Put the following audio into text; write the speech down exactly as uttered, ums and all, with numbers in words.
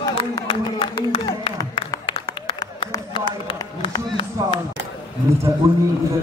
Going away in the air, just like the shooting star. Mister Unni is a